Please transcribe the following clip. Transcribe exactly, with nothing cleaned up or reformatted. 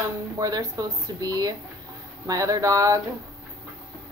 Where they're supposed to be. My other dog.